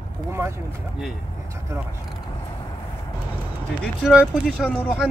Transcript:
그것만 하시면 돼요. 예. 네, 자, 들어가시죠. 이제 neutral position으로 한.